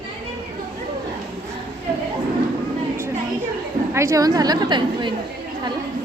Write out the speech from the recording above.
आई, जेवण झालं का ताई? वहिनी, झालं?